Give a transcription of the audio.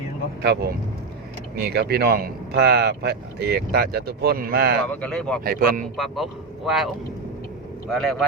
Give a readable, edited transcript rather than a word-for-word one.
ครับผม นี่ครับพี่น้อง พาพระเอกตะจตุพลมา มันก็เลยบอก ให้เพิ่น ปุ๊บปั๊บ เอาว่า โอ้ ว่าแรกว่า